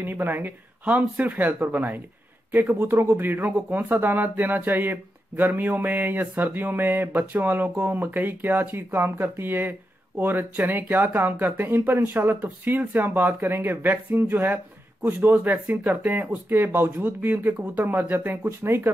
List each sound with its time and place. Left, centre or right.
0.0 s speech: right